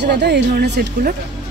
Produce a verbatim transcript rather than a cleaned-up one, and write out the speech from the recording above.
দাদা এই ধরনের সেটগুলো?